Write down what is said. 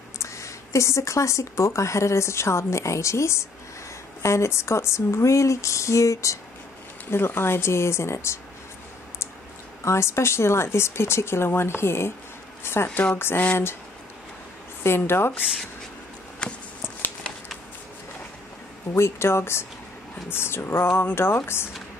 This is a classic book. I had it as a child in the 80s, and it's got some really cute little ideas in it. I especially like this particular one here, Fat Dogs and Thin Dogs, Weak Dogs and Strong Dogs.